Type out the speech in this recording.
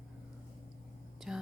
자,